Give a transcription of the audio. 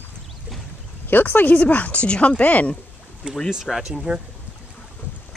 He looks like he's about to jump in. Were you scratching here?